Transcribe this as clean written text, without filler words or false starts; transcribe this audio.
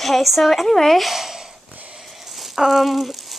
Okay, so anyway,